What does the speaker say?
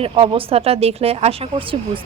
অবস্থাটা দেখলে আশা করছি বুঝতে।